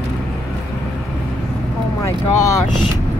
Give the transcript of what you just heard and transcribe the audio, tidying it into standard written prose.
Oh my gosh.